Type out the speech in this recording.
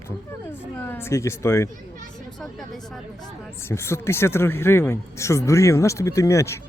Я не знаю. Скільки стоїть? 750 десь так. 750 гривень. Ти що, здурів? Наш тобі той м'яч?